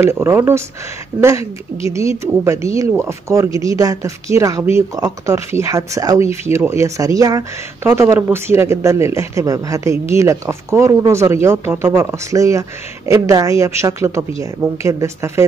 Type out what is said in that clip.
لأورانوس، نهج جديد وبديل وأفكار جديدة، تفكير عميق أكتر، في حدس قوي، في رؤية سريعة تعتبر مثيرة جدا للاهتمام. هتجيلك أفكار ونظريات تعتبر أصلية إبداعية بشكل طبيعي، ممكن نستفاد.